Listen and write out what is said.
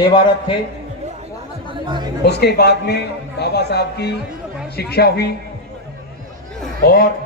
सेवारत थे। उसके बाद में बाबा साहब की शिक्षा हुई और।